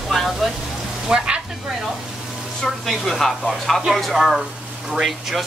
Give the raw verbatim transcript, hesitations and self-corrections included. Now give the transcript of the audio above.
Wildwood. We're at the griddle. Certain things with hot dogs. Hot dogs are great just.